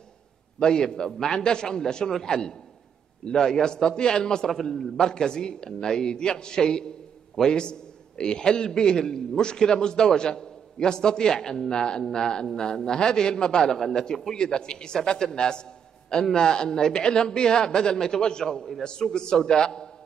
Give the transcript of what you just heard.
طيب ما عندهاش عملة، شنو الحل؟ لا يستطيع المصرف المركزي أن يدير شيء كويس يحل به المشكلة مزدوجة. يستطيع أن هذه المبالغ التي قيدت في حسابات الناس أن يبيع لهم بها بدل ما يتوجهوا إلى السوق السوداء.